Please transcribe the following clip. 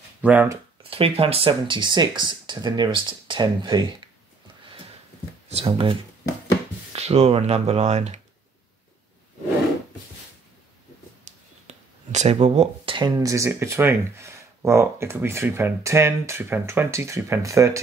Round £3.76 to the nearest 10p. So I'm going to draw a number line and say, well, what tens is it between? Well, it could be £3.10, £3.20, £3.30.